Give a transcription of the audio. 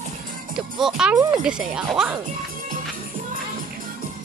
Ito po ang nagasayawan.